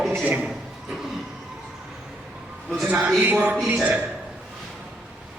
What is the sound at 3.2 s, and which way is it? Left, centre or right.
Speech, right.